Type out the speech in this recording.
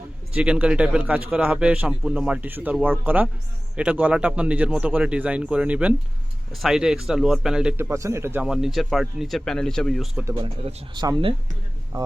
Chicken curry টাইপের কাজ করা হবে, সম্পূর্ণ মাল্টি সুতার ওয়ার্ক করা। এটা গলাটা আপনার নিজের মতো করে ডিজাইন করে নেবেন। সাইডে extra lower panel দেখতে পাচ্ছেন, এটা জামার নিচের পার্ট, নিচের প্যানেল হিসেবে ইউজ করতে পারেন। এটা সামনে।